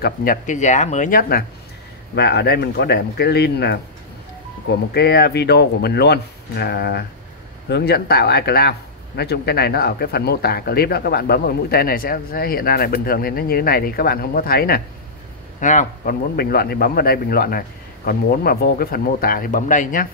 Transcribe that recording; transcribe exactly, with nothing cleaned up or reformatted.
Cập nhật cái giá mới nhất nè. Và ở đây mình có để một cái link là của một cái video của mình luôn, là hướng dẫn tạo iCloud. Nói chung cái này nó ở cái phần mô tả clip đó, các bạn bấm vào mũi tên này sẽ, sẽ hiện ra này. Bình thường thì nó như thế này thì các bạn không có thấy nè, thấy không? Còn muốn bình luận thì bấm vào đây bình luận này, còn muốn mà vô cái phần mô tả thì bấm đây nhé.